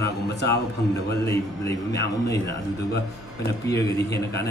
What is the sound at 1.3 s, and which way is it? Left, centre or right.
A man's voice, centre.